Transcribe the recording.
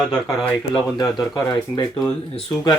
দরকার হয়, একটু লবণ দেওয়ার দরকার হয়, কিংবা একটু সুগার।